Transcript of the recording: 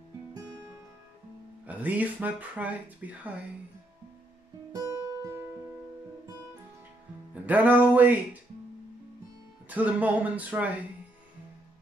I leave my pride behind. And then I'll wait until the moment's right.